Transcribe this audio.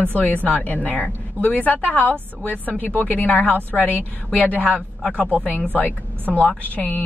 Since Louis is not in there. Louis is at the house with some people getting our house ready. We had to have a couple things like some locks changed.